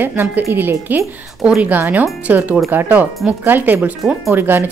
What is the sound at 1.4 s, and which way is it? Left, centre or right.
Speech, centre.